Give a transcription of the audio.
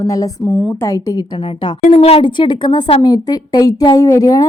നല്ല സ്മൂത്ത് ആയിട്ട് കിട്ടണം കേട്ടോ. നിങ്ങൾ അടിച്ചെടുക്കുന്ന സമയത്ത് ടൈറ്റായി വരികയാണ്.